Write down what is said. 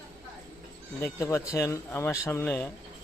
দেখতে পাচ্ছেন আমার সামনে।